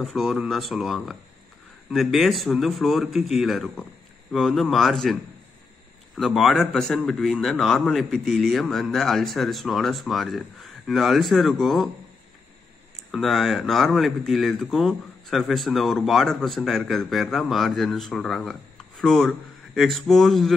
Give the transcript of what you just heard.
ஃப்ளோருன்னு தான் சொல்லுவாங்க. இந்த பேஸ் வந்து ஃப்ளோருக்கு கீழே இருக்கும். இப்போ வந்து margin, the border present between the normal epithelium and the ulcer is known as margin. இந்த அல்சருக்கும் அந்த நார்மல் எபித்தீலியத்துக்கும் சர்ஃபேஸ் இந்த ஒரு பார்டர் ப்ரெசென்ட்டாக இருக்கிறது பேர் தான் மார்ஜின்னு சொல்கிறாங்க. Floor exposed.